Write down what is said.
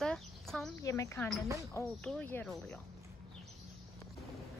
Da tam yemekhanenin olduğu yer oluyor.